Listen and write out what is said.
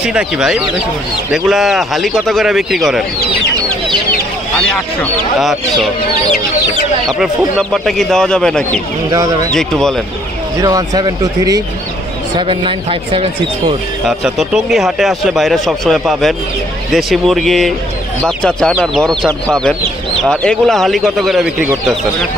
নাকি ভাই? এগুলা হালি কত করে বিক্রি করেন? হালি 800। 800। আপনার ফোন নাম্বারটা কি দেওয়া যাবে নাকি? দেওয়া যাবে। জি একটু বলেন। 01723795764। আচ্ছা, তো টঙ্গী হাটে আসলে বাইরে সবসময় পাবেন দেশি মুরগি, বাচ্চা চান আর বড় চান পাবেন। আর এগুলা হালি কত করে বিক্রি করতেছেন?